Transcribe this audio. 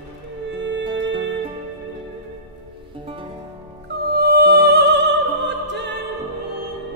(no speech)